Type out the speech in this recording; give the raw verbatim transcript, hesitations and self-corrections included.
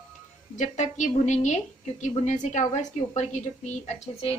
जब तक ये भुनेंगे, क्योंकि भुनने से क्या होगा, इसके ऊपर की जो पील अच्छे से।